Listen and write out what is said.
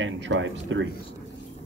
And Tribes 3.